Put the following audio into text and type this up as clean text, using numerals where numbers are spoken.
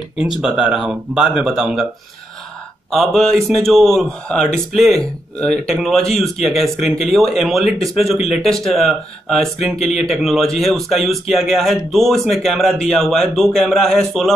Inch बता रहा हूँ, बाद में बताऊंगा। अब इसमें जो display technology use किया गया है स्क्रीन के लिए, वो एमोलेड डिस्प्ले जो कि लेटेस्ट स्क्रीन के लिए टेक्नोलॉजी है उसका यूज किया गया है। दो इसमें कैमरा दिया हुआ है, दो कैमरा है, 16